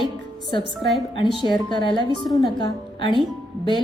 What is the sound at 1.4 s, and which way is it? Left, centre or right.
A woman's voice, centre.